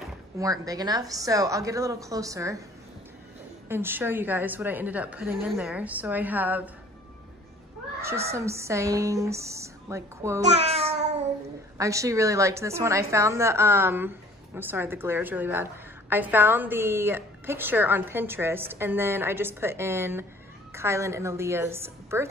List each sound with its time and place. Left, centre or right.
0.4 s a woman's voice: centre
3.6 s a woman's voice: centre
8.0 s a woman's voice: centre
10.4 s music: right
11.8 s a woman's voice: centre